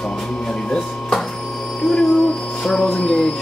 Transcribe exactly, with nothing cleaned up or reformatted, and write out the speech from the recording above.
So I'm gonna do this. Doo-doo. Servos engaged.